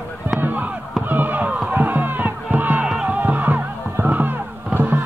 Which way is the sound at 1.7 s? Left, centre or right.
Right.